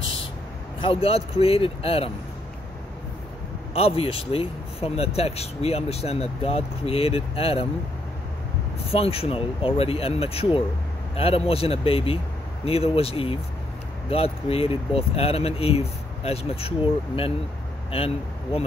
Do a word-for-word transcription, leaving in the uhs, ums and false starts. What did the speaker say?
How God created Adam. Obviously, from the text, we understand that God created Adam functional already and mature. Adam wasn't a baby, neither was Eve. God created both Adam and Eve as mature men and women.